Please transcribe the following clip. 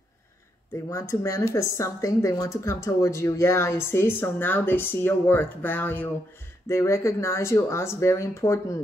They want to manifest something. They want to come towards you. Yeah, you see? So now they see your worth, value. They recognize you as very important.